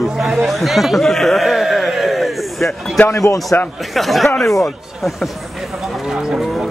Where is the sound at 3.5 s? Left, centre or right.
Left.